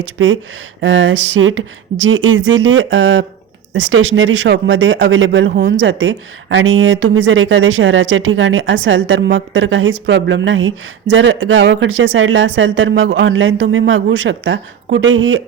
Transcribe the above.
HP sheet, जी easily stationery शॉपमध्ये available होऊन जाते. आणि तुम्ही जर एखाद्या शहराच्या ठिकाणी असाल तर मग तर काहीच प्रॉब्लेम नाही. जर गावाकडच्या साईडला असाल तर मग ऑनलाईन तुम्ही मागवू शकता कुठेही.